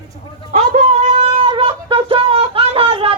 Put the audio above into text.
অভয়ার রক্ত চোখ আনহার।